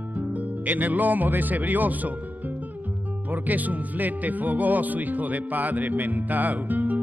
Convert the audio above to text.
En el lomo de ese brioso, porque es un flete fogoso, hijo de padre mentao.